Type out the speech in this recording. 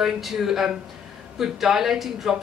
Going to put dilating drops.